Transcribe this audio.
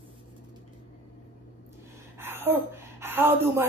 How do my